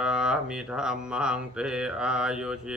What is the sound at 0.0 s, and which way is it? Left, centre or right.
Speech, centre.